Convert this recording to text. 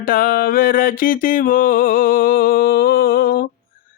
వెరచితివో.